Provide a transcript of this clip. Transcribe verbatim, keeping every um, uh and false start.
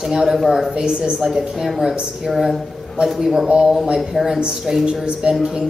Out over our faces like a camera obscura, like we were all my parents' strangers, Ben King.